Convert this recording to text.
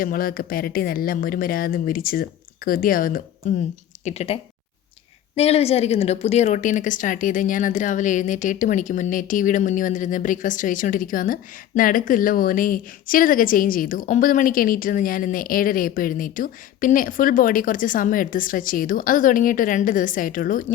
മുളകൊക്കെ പുരട്ടി നല്ല മുരുമുരാന്ന് മുരിച്ചതും കൊതിയാവുന്നു. കിട്ടട്ടെ. നിങ്ങൾ വിചാരിക്കുന്നുണ്ടോ പുതിയ റൊട്ടീനൊക്കെ സ്റ്റാർട്ട് ചെയ്ത് ഞാൻ അതിരാവിലെ എഴുന്നേറ്റ് 8 മണിക്ക് മുന്നേ ടിവിയുടെ മുന്നിൽ വന്നിരുന്ന് ബ്രേക്ക്ഫാസ്റ്റ് കഴിച്ചുകൊണ്ടിരിക്കുവാന്ന്? നടക്കില്ല മോനെ. ചിലതൊക്കെ ചേഞ്ച് ചെയ്തു. 9 മണിക്ക് എണീറ്റിരുന്ന് ഞാൻ ഇന്ന് 7:30 ആയപ്പോൾ എഴുന്നേറ്റു. പിന്നെ ഫുൾ ബോഡി കുറച്ച് സമയം എടുത്ത് സ്ട്രെച്ച് ചെയ്തു. അത് തുടങ്ങിയിട്ട് 2 ദിവസമായിട്ടുള്ളൂ.